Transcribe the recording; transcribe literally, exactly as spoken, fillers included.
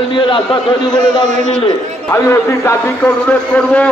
নিয়ে রাস্তা তৈরি করে দাও মিলিলে। আমি ওসি ট্রাফিককে অনুরোধ করবো।